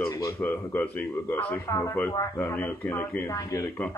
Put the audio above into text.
Our Father, who art in heaven, hallowed be thy name.